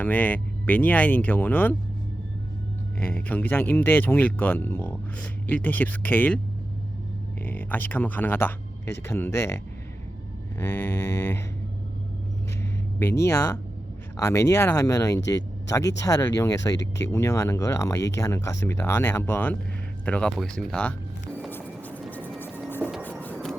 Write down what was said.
다음에 매니아인 경우는 경기장 임대 종일권 뭐 1대10 스케일 아식하면 가능하다 이렇게 적혔는데, 매니아라 하면은 이제 자기 차를 이용해서 이렇게 운영하는 걸 아마 얘기하는 것 같습니다. 안에 한번 들어가 보겠습니다.